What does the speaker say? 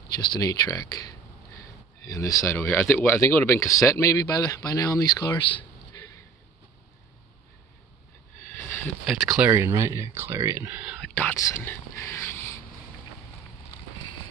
Just an 8-track. And this side over here, I think it would have been cassette maybe by now on these cars. That's Clarion, right? Yeah, Clarion. Datsun.